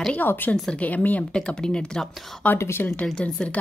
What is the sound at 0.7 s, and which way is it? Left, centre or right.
Speech, left.